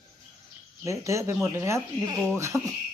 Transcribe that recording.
เลอะเทอะไปหมดเลยนะครับนิโบครับ